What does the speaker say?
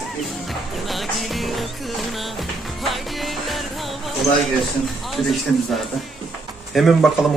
Kına geliyor kına, haydi eller havaya. Kolay gelsin. Bir de işlemiz vardı. Hemen bakalım.